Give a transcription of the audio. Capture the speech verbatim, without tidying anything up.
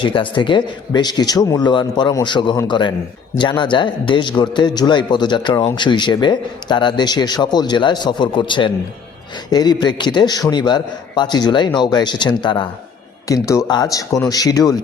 কাছ থেকে বেশ কিছু মূল্যবান পরামর্শ গ্রহণ করেন। জানা যায়, দেশ গড়তে জুলাই পদযাত্রার অংশ হিসেবে তারা দেশের সকল জেলায় সফর করছেন। এরই প্রেক্ষিতে শনিবার পাঁচই জুলাই নওগাঁ এসেছেন তারা। কিন্তু আজ কোনো শিডিউল।